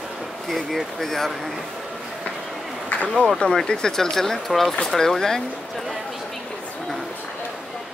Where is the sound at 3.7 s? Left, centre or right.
Centre.